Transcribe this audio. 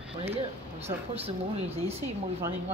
Ko ia, ko e supposed to moui teitei mo e fakahigoa.